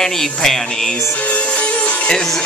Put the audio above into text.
Panties is